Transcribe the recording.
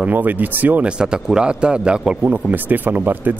La nuova edizione è stata curata da qualcuno come Stefano Bartezzaghi.